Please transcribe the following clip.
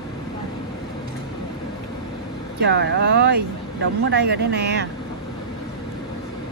Trời ơi, đụng ở đây rồi đây nè.